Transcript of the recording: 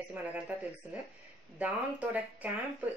మనకంతా తెలుసు. దాంతోడ క్యాంప్.